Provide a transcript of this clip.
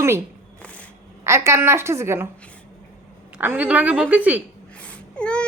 তুমি আর কান্না আসতেছে কেন? আমি কি তোমাকে বকেছি?